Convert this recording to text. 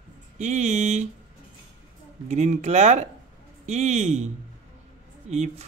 E, green color E, E.